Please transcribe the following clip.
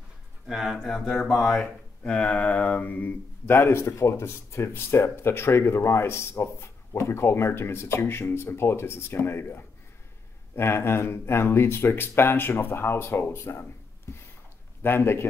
And thereby, that is the qualitative step that triggered the rise of what we call maritime institutions and politics in Scandinavia, and leads to expansion of the households then. Then they can.